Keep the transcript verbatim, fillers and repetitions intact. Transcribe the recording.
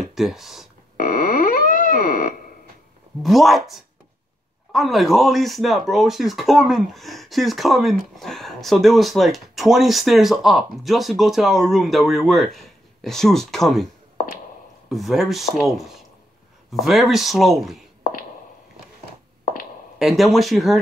This. What? I'm like, holy snap, bro. She's coming. She's coming. So there was like twenty stairs up just to go to our room that we were. And she was coming. Very slowly. Very slowly. And then when she heard